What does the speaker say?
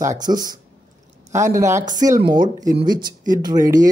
axis and an axial mode in which it radiates.